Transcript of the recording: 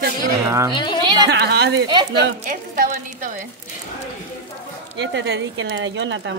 Ajá. Mira, este está bonito, ve. Este dedíquenle a Jonathan.